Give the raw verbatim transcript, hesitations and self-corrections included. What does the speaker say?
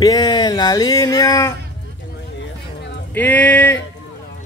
Pie en la línea. Y...